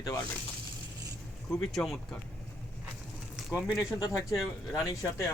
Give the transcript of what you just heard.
নিতে পারবেন। খুবই চমৎকার কম্বিনেশনটা থাকছে রানির সাথে।